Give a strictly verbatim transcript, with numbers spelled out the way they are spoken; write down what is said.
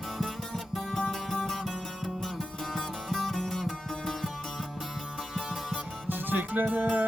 Çiçeklere.